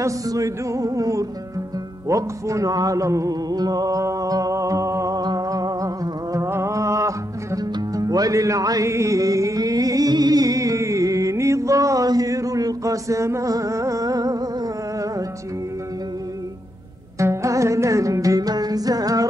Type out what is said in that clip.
الصدور وقف على الله، وللعين ظاهر القسمات. أهلا بمن زار.